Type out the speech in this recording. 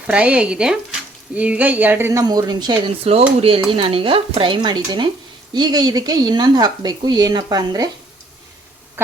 Fry ಆಗಿದೆ. ಈಗ 2ರಿಂದ 3 ನಿಮಿಷ ಇದನ್ನು ಸ್ಲೋ ಉರಿಯಲ್ಲಿ ನಾನೀಗ ಫ್ರೈ ಮಾಡಿದ್ದೇನೆ. ಈಗ ಇದಕ್ಕೆ ಇನ್ನೊಂದು ಹಾಕಬೇಕು. ಏನಪ್ಪ ಅಂದರೆ